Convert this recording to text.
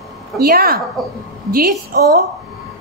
Yeah. Gis o.